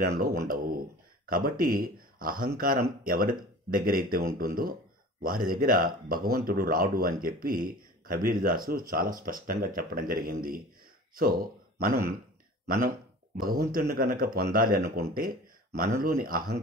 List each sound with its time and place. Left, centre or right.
0.0 s speech: right
12.6 s speech: right
15.1 s a sound: right
16.0 s speech: right